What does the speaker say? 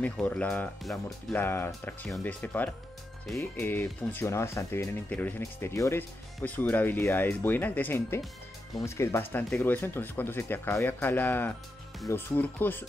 Mejor la tracción de este par, ¿sí? Funciona bastante bien en interiores y en exteriores, pues su durabilidad es buena, es decente. Vemos que es bastante grueso, entonces cuando se te acabe acá los surcos.